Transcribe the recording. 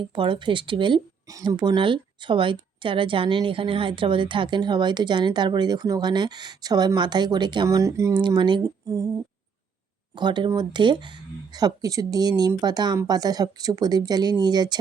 বড় ফেস্টিভ্যাল বোনাল। সবাই যারা জানেন এখানে হায়দ্রাবাদে থাকেন সবাই তো জানেন। তারপরে দেখুন ওখানে সবাই মাথায় করে কেমন মানে ঘটের মধ্যে সব কিছু দিয়ে নিম পাতা, আম পাতা সব কিছু প্রদীপ জ্বালিয়ে নিয়ে যাচ্ছে।